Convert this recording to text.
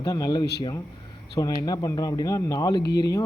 அதுதான் நல்ல விஷயம். ஸோ நான் என்ன பண்ணுறேன் அப்படின்னா 4 கியரையும்.